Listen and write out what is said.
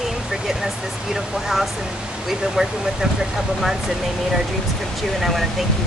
Team for getting us this beautiful house, and we've been working with them for a couple months, and they made our dreams come true, and I want to thank you.